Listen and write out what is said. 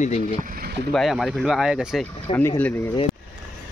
नहीं देंगे, क्योंकि भाई हमारे फील्ड में आया कैसे, हम नहीं खेलने देंगे।